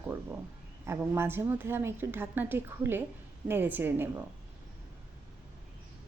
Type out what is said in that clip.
করব এবং মাঝে মধ্যে আমি একটু ঢাকনাটি খুলে নেড়ে চেড়ে নেব।